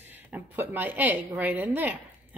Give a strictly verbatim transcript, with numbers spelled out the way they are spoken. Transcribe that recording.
And put my egg right in there.